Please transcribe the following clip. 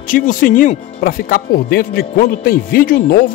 Ativa o sininho para ficar por dentro de quando tem vídeo novo.